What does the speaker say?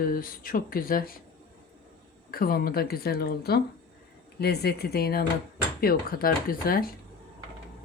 Çok güzel. Kıvamı da güzel oldu. Lezzeti de inanın bir o kadar güzel.